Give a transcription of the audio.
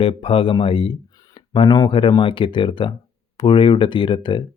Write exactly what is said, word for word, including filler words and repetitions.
ഭാഗമായി മനോഹരമാക്കി തീർത്ത പുഴയുടെ തീരത്ത്.